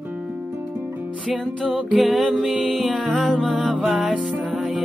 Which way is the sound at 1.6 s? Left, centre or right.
Centre.